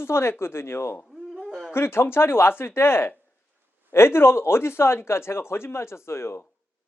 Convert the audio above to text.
수선했거든요. 그리고 경찰이 왔을 때 애들 어디 있어 하니까 제가 거짓말 쳤어요.